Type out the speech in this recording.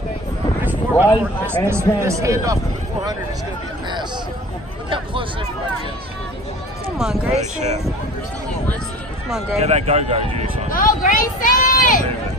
Rice and This handoff to the 400 is going to be a mess. Look how close everybody is. Come on, Grayson. Come on, Grayson. Get that go-go juice on. Go, Grayson!